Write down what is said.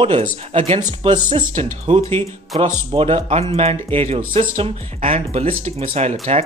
Orders against persistent Houthi cross-border unmanned aerial system and ballistic missile attack.